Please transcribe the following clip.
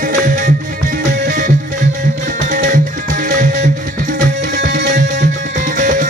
(no speech)